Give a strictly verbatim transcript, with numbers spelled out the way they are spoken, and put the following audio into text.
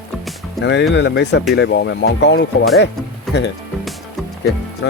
နာမည်လေးလည်းမိတ်ဆက်ပေးလိုက်ပါဦးမယ်မောင်ကောင်းလို့ခေါ်ပါတယ်ကဲကျွန်တော်။